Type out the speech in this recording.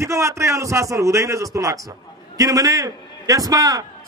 मात्रै अनुशासन हुँदैन जस्तो लाग्छ, किनभने यसमा।